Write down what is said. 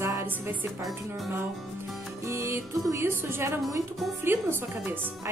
Se vai ser parto normal. E tudo isso gera muito conflito na sua cabeça.